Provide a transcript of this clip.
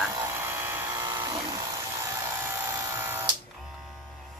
Ayan.